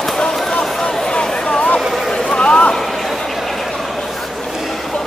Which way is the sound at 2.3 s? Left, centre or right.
Left.